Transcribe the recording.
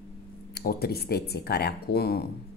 O tristețe care acum